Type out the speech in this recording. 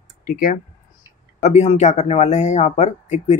ठीक है, अभी हम क्या करने वाले हैं, यहाँ पर एक क्वेरी।